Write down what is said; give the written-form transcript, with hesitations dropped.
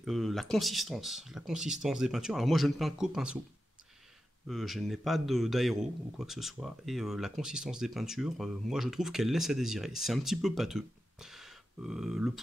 La consistance des peintures. Alors moi je ne peins qu'au pinceau. Je n'ai pas d'aéro ou quoi que ce soit. Et la consistance des peintures, moi je trouve qu'elle laisse à désirer. C'est un petit peu pâteux. Le